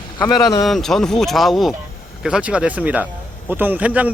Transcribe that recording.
카메라는 전후 좌우 이렇게 설치가 됐습니다. 보통 텐장.